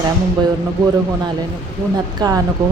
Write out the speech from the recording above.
मुंबईवरनं गोरं होऊन आलं, उन्हात काळा नको.